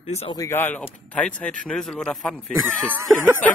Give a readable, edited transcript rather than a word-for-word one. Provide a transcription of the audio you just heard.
Ist auch egal, ob Teilzeit, Schnösel oder Pfannenfetischist. Ihr müsst